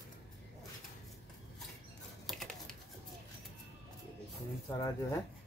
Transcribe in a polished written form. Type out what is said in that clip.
ये देखिए, हम सारा जो है।